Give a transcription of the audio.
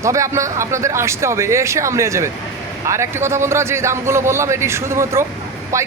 তবে আপনাদের আসতে হবে, এসে আম নিয়ে যাবেন। আর একটি কথা বন্ধুরা, যে দামগুলো বললাম এটি শুধুমাত্র।